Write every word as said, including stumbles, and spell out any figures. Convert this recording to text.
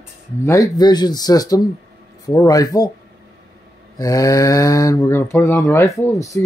Night vision system for rifle. And we're gonna put it on the rifle and see.